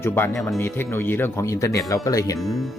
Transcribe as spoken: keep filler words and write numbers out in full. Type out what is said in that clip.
จุบันเนี่ยมันมีเทคโนโลยีเรื่องของอินเทอร์เน็ตเราก็เลยเห็น